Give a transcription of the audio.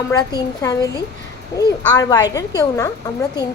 আমরা তিন ফ্যামিলি, এই আর বাইরের কেউ না, আমরা তিন।